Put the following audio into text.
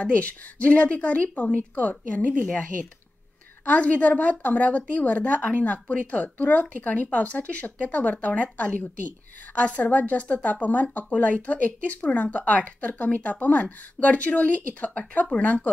आदेश जिल्हाधिकारी पवनीत कौर यांनी दिले आहेत. आज विदर्भात अमरावती, वर्धा आणि नागपूर इथं तुरळक ठिकाणी पावसाची शक्यता वर्तवण्यात आली होती. आज सर्वात जास्त तापमान अकोला इथं 31.8 तर कमी तापमान गडचिरोली इथं 18.